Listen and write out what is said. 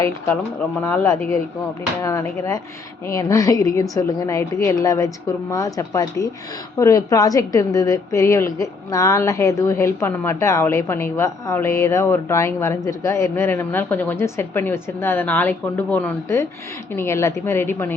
ஆயுட்காலம் ரொம்ப நாள் அதிகரிக்கும் அப்படின்னு நான் நினைக்கிறேன். நீங்கள் என்ன நினைக்கிறீங்கன்னு சொல்லுங்கள். நைட்டுக்கு எல்லா வெஜ் குருமா, சப்பாத்தி. ஒரு ப்ராஜெக்ட் இருந்தது பெரியவளுக்கு. நான்லாம் எதுவும் ஹெல்ப் பண்ண மாட்டேன், அவளே பண்ணிக்குவாள். அவளே தான் ஒரு ட்ராயிங் வரைஞ்சிருக்கா. ஏற்கனவே 2-3 நாள் கொஞ்சம் கொஞ்சம் செட் பண்ணி வச்சுருந்தா அதை நாளைக்கு கொண்டு போகணுன்ட்டு இன்றைக்கி எல்லாத்தையுமே ரெடி பண்ணி.